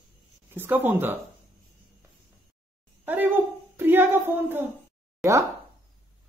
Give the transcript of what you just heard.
किसका फोन था? अरे वो प्रिया का फोन था। क्या?